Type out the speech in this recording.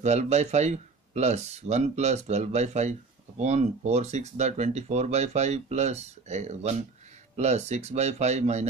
12 by 5 plus 1 plus 12 by 5 upon 4 6 the 24 by 5 plus 1 plus 6 by 5 minus.